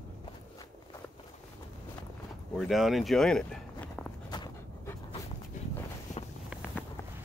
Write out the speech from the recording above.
We're down enjoying it.